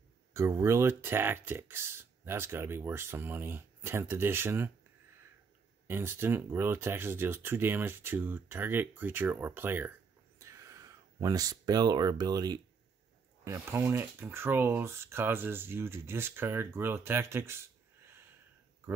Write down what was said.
Guerrilla Tactics. That's got to be worth some money. 10th edition. Instant. Guerrilla Tactics deals 2 damage to target creature or player. When a spell or ability an opponent controls causes you to discard Guerrilla Tactics.